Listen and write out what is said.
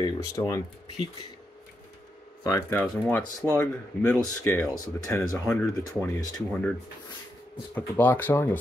Okay, we're still on peak. 5,000 watt slug, middle scale. So the 10 is 100, the 20 is 200. Let's put the box on. You'll